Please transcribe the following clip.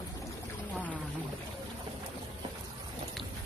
哇！